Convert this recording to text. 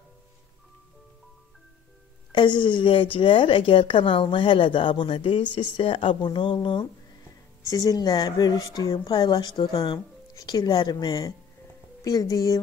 Əziz izləyicilər, əgər kanalıma hələ də abunə deyilsinizsə, abunə olun. Sizinlə bölüşdüyüm, paylaşdığım fikirlərimi, bildiyim.